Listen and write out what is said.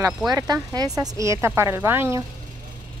La puerta, esas, y esta para el baño.